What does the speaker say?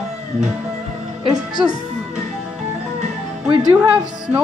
It's just, we do have snow.